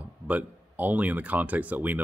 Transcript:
but only in the context that we know.